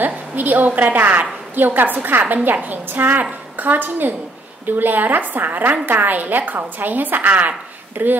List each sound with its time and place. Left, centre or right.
0.0 s a woman's voice: right